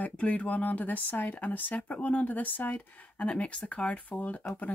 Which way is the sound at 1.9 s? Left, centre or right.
Left.